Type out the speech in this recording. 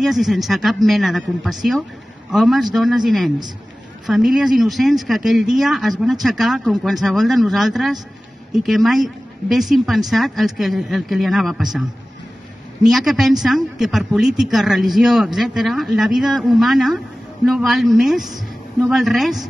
I sense cap mena de compassió, homes, dones i nens. Famílies innocents que aquell dia es van aixecar com qualsevol de nosaltres i que mai haguessin pensat el que li anava a passar. N'hi ha que pensen que per política, religió, etc., la vida humana no val més, no val res.